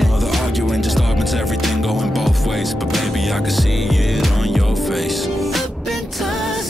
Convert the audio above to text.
The arguing just augments everything going both ways. But baby, I can see it on your face. Up in